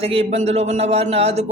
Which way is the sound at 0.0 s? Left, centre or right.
Right.